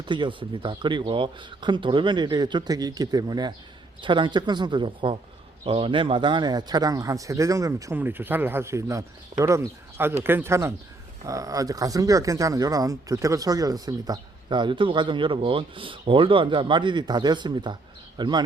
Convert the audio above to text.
주택이었습니다. 그리고 큰 도로변에 이렇게 주택이 있기 때문에 차량 접근성도 좋고 내 마당 안에 차량 한 3대 정도는 충분히 주차를 할 수 있는 이런 아주 괜찮은 아주 가성비가 괜찮은 이런 주택을 소개했습니다. 자, 유튜브 가족 여러분, 5월도 이제 말일이 다 됐습니다. 얼마